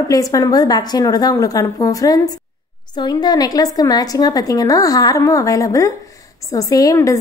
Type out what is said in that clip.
Place பண்ணும்போது back செயினோட தான் உங்களுக்கு அனுப்புவோம் ஃப்ரெண்ட்ஸ். ஸோ இந்த நெக்லஸ்க்கு மேட்சிங்காக பார்த்தீங்கன்னா ஹாரமும் available. So same.